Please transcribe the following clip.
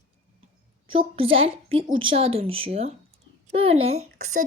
Çok güzel bir uçağa dönüşüyor. Böyle kısa.